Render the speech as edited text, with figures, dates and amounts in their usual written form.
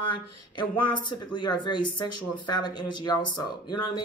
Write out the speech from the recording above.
And wands typically are very sexual and phallic energy also. You know what I mean?